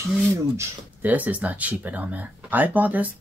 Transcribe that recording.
Huge. This is not cheap at all, man. I bought this.